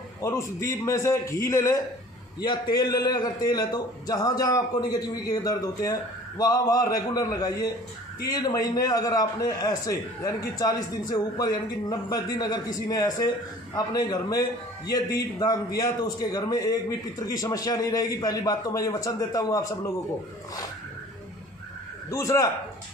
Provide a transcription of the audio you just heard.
और उस दीप में से घी ले ले या तेल ले ले, अगर तेल है तो जहाँ जहाँ आपको निगेटिविटी के दर्द होते हैं वहाँ वहाँ रेगुलर लगाइए। 3 महीने अगर आपने ऐसे, यानी कि 40 दिन से ऊपर, यानी कि 90 दिन अगर किसी ने ऐसे अपने घर में ये दीप दान दिया तो उसके घर में एक भी पितृ की समस्या नहीं रहेगी। पहली बात तो मैं ये वचन देता हूँ आप सब लोगों को। दूसरा,